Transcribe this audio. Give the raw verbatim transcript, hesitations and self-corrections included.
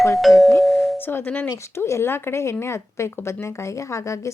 ಇದ್ದೀನಿ. ಸೊ ಅದನ್ನು ನೆಕ್ಸ್ಟು ಎಲ್ಲ ಕಡೆ ಎಣ್ಣೆ ಹತ್ತಬೇಕು ಬದನೆಕಾಯಿಗೆ, ಹಾಗಾಗಿ.